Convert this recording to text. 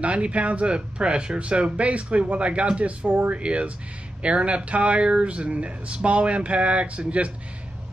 90 pounds of pressure. So basically what I got this for is airing up tires and small impacts and just